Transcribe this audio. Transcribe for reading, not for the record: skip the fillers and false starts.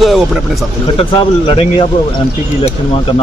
वो अपने अपने हिसाब से। खट्टर साहब लड़ेंगे अब एमपी की इलेक्शन वहाँ करना।